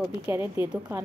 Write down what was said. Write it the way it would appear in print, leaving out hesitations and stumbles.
अभी कह रहे दे दो खाना।